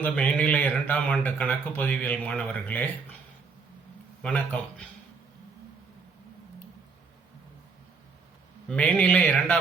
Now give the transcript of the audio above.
இந்த மேல்நிலை இரண்டாம் ஆண்டு கணக்கு பொதுவியல் மாணவர்களே, வணக்கம். மேல்நிலை இரண்டாம்.